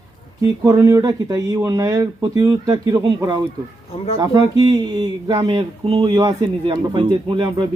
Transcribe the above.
কি করণীয়টা কি তাই এই অন্যায়ের প্রতিরোধটা কিরকম করা হইতো? আপনার কি এই গ্রামের কোনো ইয়ে আছে নি যে আমরা পঞ্চায়েত মূল্যে আমরা?